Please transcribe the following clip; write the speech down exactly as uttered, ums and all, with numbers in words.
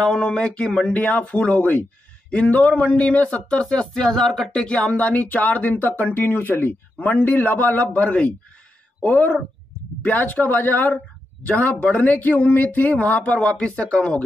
में कि मंडियां फुल हो गई। इंदौर मंडी में सत्तर से अस्सी हजार कट्टे की आमदनी चार दिन तक कंटिन्यू चली, मंडी लबालब भर गई और प्याज का बाजार जहां बढ़ने की उम्मीद थी वहां पर वापस से कम हो गया।